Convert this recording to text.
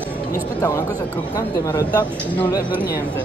Mi aspettavo una cosa croccante, ma in realtà non lo è per niente.